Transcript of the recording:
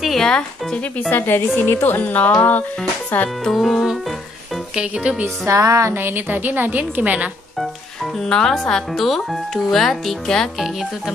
Ya, jadi bisa dari sini tuh 0, 1, kayak gitu bisa. Nah, ini tadi Nadine gimana? 0, 1, 2, 3, kayak gitu.